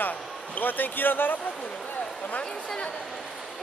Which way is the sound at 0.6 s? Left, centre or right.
Left.